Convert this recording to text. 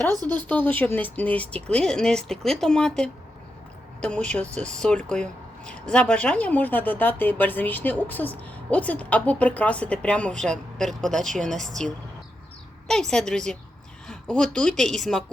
Одразу до столу, щоб не стекли томати, тому що з солькою. За бажанням можна додати бальзамічний уксус, оцет або прикрасити прямо вже перед подачею на стіл. Та й все, друзі. Готуйте і смакуйте.